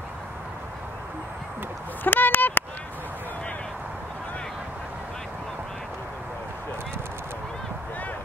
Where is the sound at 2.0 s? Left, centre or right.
Left.